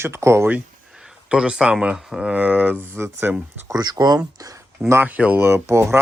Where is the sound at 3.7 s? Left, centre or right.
Right.